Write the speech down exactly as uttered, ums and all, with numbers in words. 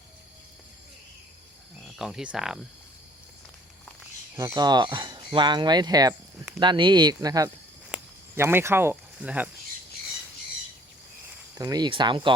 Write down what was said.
กล่องที่สาม แล้วก็วางไว้แถบด้านนี้อีกนะครับ ยังไม่เข้านะครับ ตรงนี้อีกสามกล่อง